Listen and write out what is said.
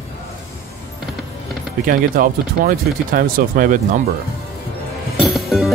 We can get up to 250 times of my bet number.